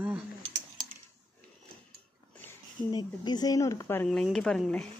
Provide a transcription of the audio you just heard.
Neck டிசைனும் இருக்குது பாருங்களேன். இங்கே பாருங்களேன்.